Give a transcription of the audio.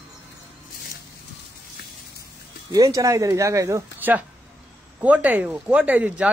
ಏನ್ ಚೆನ್ನಾಗಿದೆ ಈ ಜಾಗ ಇದು. ಕೋಟೆ, ಇವು ಕೋಟೆ ಇದೆ ಜಾಗ.